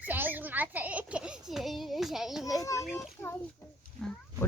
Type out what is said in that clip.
응.